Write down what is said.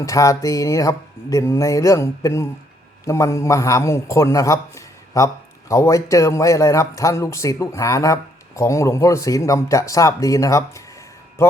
ชาตรีนี้ครับ เด่นในเรื่องเป็น น้ำมันมหามงคลนะครับครับ เขาไว้เจิมไว้อะไรนะครับ ท่านลูกศิษย์ลูกหานะครับ ของหลวงพ่อฤาษีดำจะทราบดีนะครับ เพราะ